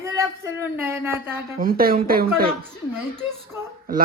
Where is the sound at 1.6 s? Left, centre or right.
Right.